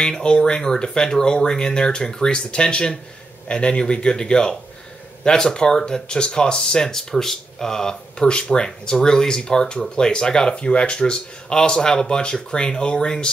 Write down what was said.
O-ring or a Defender O-ring in there to increase the tension, and then you'll be good to go. That's a part that just costs cents per spring. It's a real easy part to replace. I got a few extras. I also have a bunch of Crane O-rings.